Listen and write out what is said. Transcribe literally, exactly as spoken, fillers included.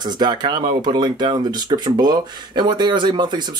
dot com. I will put a link down in the description below. And what they are is a monthly subscription.